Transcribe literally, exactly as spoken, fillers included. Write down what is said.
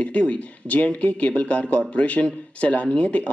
दिखदे होई J and K cable car corporation सैलानियें ते।